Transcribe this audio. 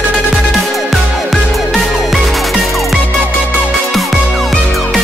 (no speech)